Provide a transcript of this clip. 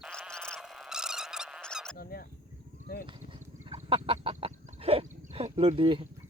ตอนเนี้ย รุ่นดี